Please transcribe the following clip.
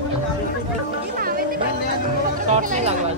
Short नहीं लगवा।